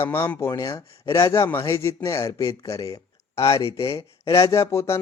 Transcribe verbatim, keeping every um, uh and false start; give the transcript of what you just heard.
તમામ પુણ્ય રાજા મહીજીતને અર્પિત કરે. આ રીતે રાજા પોતાનું.